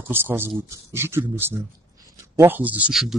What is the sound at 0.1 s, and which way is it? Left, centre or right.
A man's voice, centre.